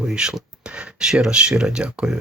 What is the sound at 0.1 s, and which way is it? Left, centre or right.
Speech, centre.